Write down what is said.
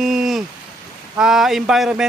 Environment.